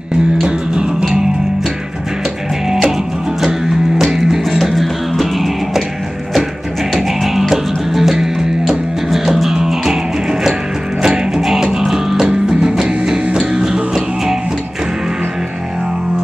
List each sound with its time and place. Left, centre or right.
4.0 s music: centre
6.9 s music: centre
11.0 s music: centre